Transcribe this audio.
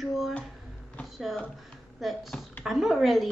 Drawer. So I'm not really.